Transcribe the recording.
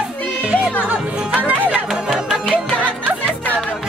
Vestido, donde la boca Paquita nos estaba.